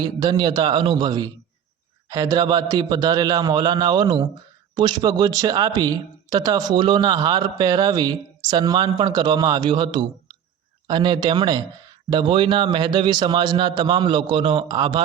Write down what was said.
ધન્યતા અનુભવી. હૈદરાબાદથી પધારેલા મૌલાનાઓનું પુષ્પગુચ્છ આપી તથા ફૂલોના હાર પહેરાવી સન્માન પણ કરવામાં આવ્યું હતું અને તેમણે ડભોઈના મહેદવી સમાજના તમામ લોકોનો આભાર.